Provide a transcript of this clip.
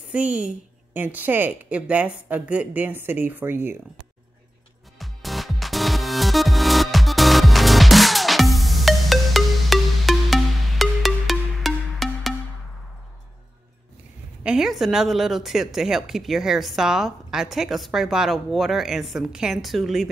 See and check if that's a good density for you. And here's another little tip to help keep your hair soft. I take a spray bottle of water and some Cantu leave-in